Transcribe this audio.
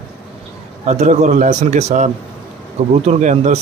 अदरक और लहसुन के साथ कबूतर के अंदर।